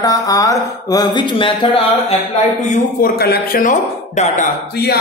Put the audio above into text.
Are which method are apply to you for collection of data. तो ये।